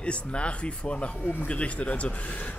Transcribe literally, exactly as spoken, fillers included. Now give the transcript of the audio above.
Ist nach wie vor nach oben gerichtet, also